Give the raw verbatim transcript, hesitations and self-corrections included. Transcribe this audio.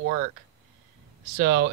Work. So.